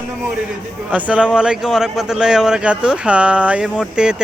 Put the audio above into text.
আসসালামু আলাইকুম রহমতুল্লাহি বারাকাতু। এই মুহূর্তে।